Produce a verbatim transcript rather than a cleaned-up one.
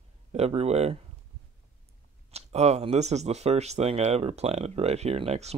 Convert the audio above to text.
everywhere. Oh, and this is the first thing I ever planted right here next to